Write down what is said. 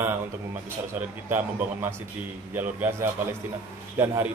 Untuk membantu saudara-saudara kita membangun masjid di jalur Gaza, Palestina. Dan hari